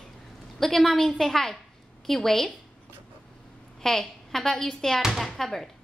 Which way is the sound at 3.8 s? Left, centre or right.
Centre.